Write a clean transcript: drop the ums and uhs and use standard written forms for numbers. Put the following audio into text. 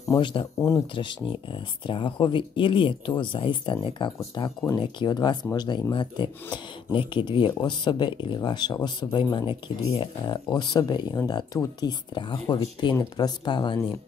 Možda unutrašnji strahovi ili je to zaista nekako tako, neki od vas možda imate neke dvije osobe ili vaša osoba ima neke dvije osobe i onda tu ti strahovi, te neprospavane.